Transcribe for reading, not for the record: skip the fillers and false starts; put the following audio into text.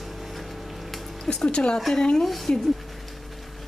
इसको चलाते रहेंगे कि।